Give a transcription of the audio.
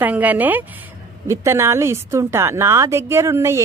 ఖచ్చితంగానే విత్తనాలు ఇస్తుంటా. నా దగ్గర ఉన్న.